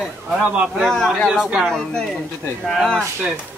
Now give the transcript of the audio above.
अरे बापरे, मॉरिशस काय? काय मस्त आहे.